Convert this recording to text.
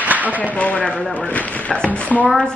Okay, well, whatever, that works. Got some s'mores.